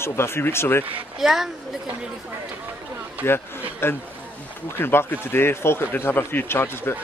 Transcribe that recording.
It'll be a few weeks away. Yeah, I'm looking really forward to it. Yeah, and looking back at today, Falkirk did have a few chances, but